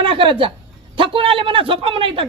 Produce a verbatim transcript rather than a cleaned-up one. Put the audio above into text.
करत जा. थकून आले म्हणा, झोपा म्हणा इथं.